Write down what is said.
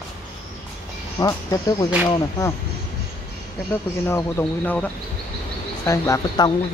Đó, két nước Wikino nè, thấy không? Két nước Wikino, phụ tùng Wikino đó. Đây, bạc bê tông.